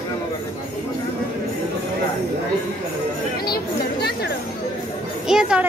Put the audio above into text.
अनि यो फुलहरू कहाँ चढाउनु? यहाँ चढाइ।